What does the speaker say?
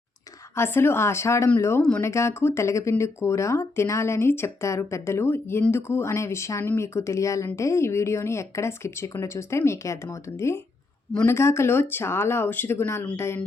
అసలు ఆషాఢంలో మునగాకు తెలగపిండి కూర తినాలని చెప్తారు పెద్దలు. ఎందుకు అనే విషయాన్ని మీకు తెలియాలంటే ఈ వీడియోని ఎక్కడా స్కిప్ చేయకుండా చూస్తే మీకే అర్థమవుతుంది. మునగాకులో చాలా ఔషధ గుణాలు ఉంటాయండి.